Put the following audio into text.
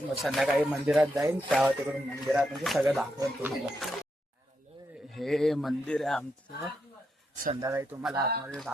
मग संध्याकाळी मंदिरात जाईन, तेव्हा तिकडून मंदिरात म्हणजे सगळं दाखवेन तुम्हाला. हे मंदिर आहे आमचं. संध्याकाळी तुम्हाला आतमध्ये.